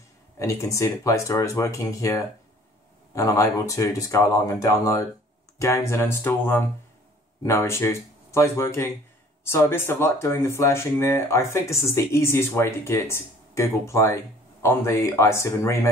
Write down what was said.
And you can see the Play Store is working here, and I'm able to just go along and download games and install them. No issues. Play's working. So best of luck doing the flashing there. I think this is the easiest way to get Google Play on the i7 Remix.